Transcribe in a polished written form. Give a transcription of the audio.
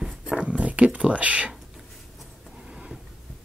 Make it flush.